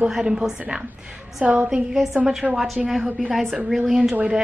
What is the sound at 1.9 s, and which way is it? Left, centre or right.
A woman's voice, centre.